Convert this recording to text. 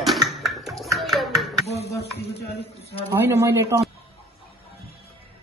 बस्तीको चाहिँ अलिक। होइन, मैले।